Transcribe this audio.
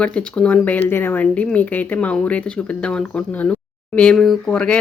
కూడా తెచ్చుకుందామని బయలుదేరామండి. మీకైతే మా ఊరైతే చూపిద్దాం అనుకుంటున్నాను. మేము కూరగాయలు.